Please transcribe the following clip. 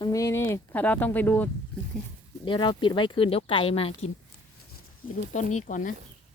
มันมีนี่ ถ้าเราต้องไปดู เดี๋ยวเราปิดไว้คืน เดี๋ยวไก่มากิน ไปดูต้นนี้ก่อนนะ